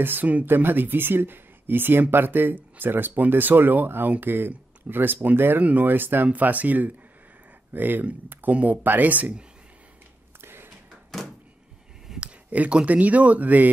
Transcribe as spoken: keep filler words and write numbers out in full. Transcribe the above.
Es un tema difícil y sí, en parte se responde solo, aunque responder no es tan fácil eh, como parece. El contenido de